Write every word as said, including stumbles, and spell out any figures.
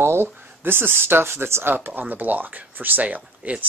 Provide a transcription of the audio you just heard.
This is stuff that's up on the block for sale. It's